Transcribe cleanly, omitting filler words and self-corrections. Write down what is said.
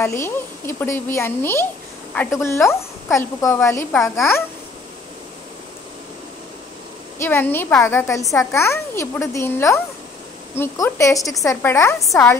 ఇప్పుడు ఇవి అన్నీ అటుకుల్లో కలుపుకోవాలి బాగా. ఇవన్నీ బాగా కలిసాక ఇప్పుడు దీనిలో మీకు టేస్ట్కి సరిపడా సాల్ట్.